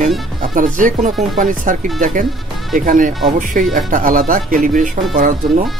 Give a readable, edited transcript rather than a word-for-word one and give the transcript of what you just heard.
আপনারা যে কোনো কোম্পানির সার্কিট দেখেন, এখানে অবশ্যই একটা আলাদা ক্যালিব্রেশন করার জন্য।